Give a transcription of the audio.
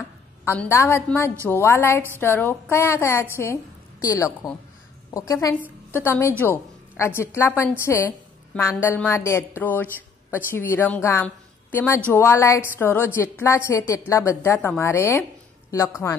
અમદાવાદમાં જોવાલાયક સ્થળો કયા કયા છે તે લખો. ઓકે ફ્રેન્ડ્સ, તો તમે જો આ જેટલા પણ છે, માંડલમાં દેત્રોજ, પછી વિરમગામ, તેમાં જોવાલાયક સ્થળો જેટલા છે તેટલા બધા તમારે લખવાના.